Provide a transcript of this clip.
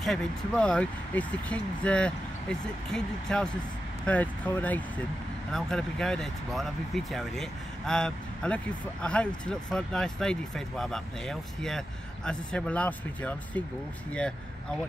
Kevin, tomorrow is the King Charles III coronation, and I'm going to be going there tomorrow, and I'll be videoing it. I hope to look for a nice lady friend while I'm up there. Obviously, as I said in my last video, I'm single. Obviously, I want